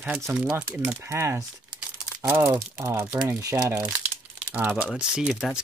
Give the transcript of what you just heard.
Had some luck in the past of Burning Shadows, but let's see if that's